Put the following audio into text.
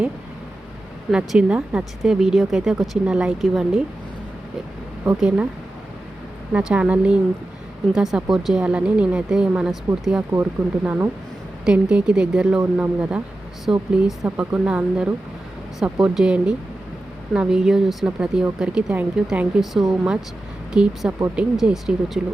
నచ్చిందా? నచ్చితే వీడియోకి అయితే ఒక చిన్న లైక్ ఇవ్వండి, ఓకేనా? నా ఛానల్ని ఇంకా సపోర్ట్ చేయాలని నేనైతే మనస్ఫూర్తిగా కోరుకుంటున్నాను. 10Kకి దగ్గరలో ఉన్నాం కదా, సో ప్లీజ్ తప్పకుండా అందరూ సపోర్ట్ చేయండి. నా వీడియో చూసిన ప్రతి ఒక్కరికి thank you, thank you so much. Keep supporting. జై శ్రీ రుచులు.